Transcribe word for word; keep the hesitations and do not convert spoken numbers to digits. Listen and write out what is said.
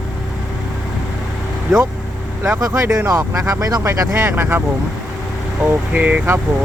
ยกแล้วค่อยๆเดินออกนะครับ ไม่ต้องไปกระแทกนะครับผม โอเคครับผม